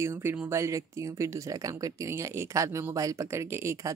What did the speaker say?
हूँ, फिर मोबाइल रखती हूँ, फिर दूसरा काम करती हूँ, या एक हाथ में मोबाइल पकड़ के एक हाथ।